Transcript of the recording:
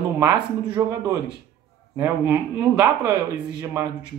O máximo dos jogadores, né? Não dá para exigir mais do time.